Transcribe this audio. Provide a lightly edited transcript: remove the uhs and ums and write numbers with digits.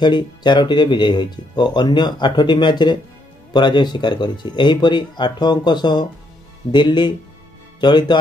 ଖେଳି 4ଟିରେ ବିଜୟୀ ହୋଇଛି ଓ ଅନ୍ୟ 8ଟି ମ୍ୟାଚ୍ରେ ପରାଜୟ ସ୍ୱୀକାର କରିଛି। ଏହିପରି 8 ଅଙ୍କ ସହ ଦିଲ୍ଲୀ ଚଳିତ।